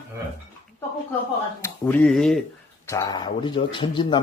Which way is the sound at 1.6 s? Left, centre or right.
Centre.